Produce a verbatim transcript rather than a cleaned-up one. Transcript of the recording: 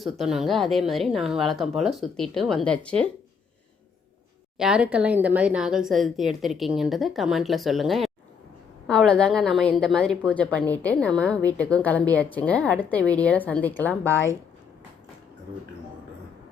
சுற்றணுங்க. அதே மாதிரி நான் வழக்கம் போல் சுற்றிட்டு வந்தாச்சு. யாருக்கெல்லாம் இந்த மாதிரி நாகல் சதுர்த்தி எடுத்திருக்கீங்கன்றதை கமெண்ட்டில் சொல்லுங்கள். அவ்வளோதாங்க, நம்ம இந்த மாதிரி பூஜை பண்ணிவிட்டு நம்ம வீட்டுக்கும் கிளம்பியாச்சுங்க. அடுத்த வீடியோவில் சந்திக்கலாம். பாய். அறுபத்தி ஒம்பது.